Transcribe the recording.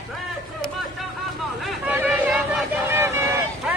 ဘယ်ချိန်မှ ကြောက်အပ်မှာလဲ။